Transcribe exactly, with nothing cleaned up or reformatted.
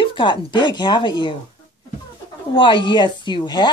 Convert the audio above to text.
You've gotten big, haven't you? Why, yes, you have.